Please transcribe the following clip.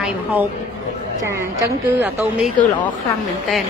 យម្ហូបចាអញ្ចឹងគឺអាតូមីគឺល្អខ្លាំងមែនតើ។